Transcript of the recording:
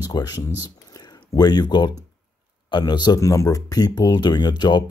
Questions where you've got, I don't know, a certain number of people doing a job.